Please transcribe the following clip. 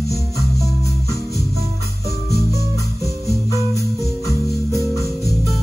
(no speech)